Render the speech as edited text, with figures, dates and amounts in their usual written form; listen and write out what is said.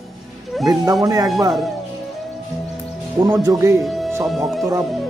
বৃন্দাবনে একবার কোনো যোগে সব ভক্তরা